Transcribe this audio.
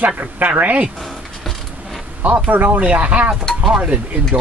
Secretary offered only a half-hearted endorsement.